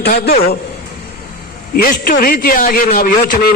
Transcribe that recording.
ಎಷ್ಟು ರೀತಿಯಾಗಿ ನಾವು ಯೋಚನೆ.